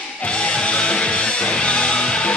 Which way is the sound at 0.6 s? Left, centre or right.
Left.